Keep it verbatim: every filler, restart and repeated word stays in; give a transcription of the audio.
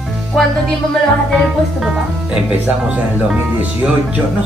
¿Cuánto tiempo me lo vas a tener puesto, papá? Empezamos en el dos mil dieciocho, no.